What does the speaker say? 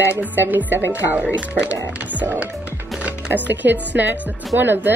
Bag is 77 calories per bag. So that's the kids' snacks. That's one of them.